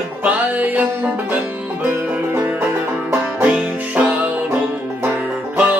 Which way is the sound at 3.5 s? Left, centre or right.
Centre.